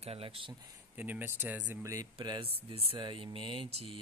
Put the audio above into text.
Collection. Then you must simply press this image.